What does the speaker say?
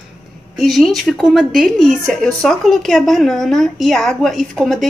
E, gente, ficou uma delícia. Eu só coloquei a banana e água e ficou uma delícia.